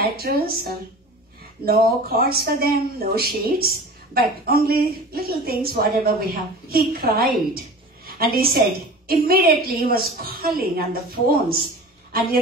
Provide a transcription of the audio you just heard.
Mattress, no cots for them, no sheets, but only little things, whatever we have. He cried and he said, immediately he was calling on the phones. And